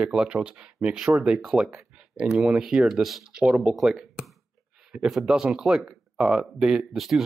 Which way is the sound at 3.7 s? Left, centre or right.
Centre.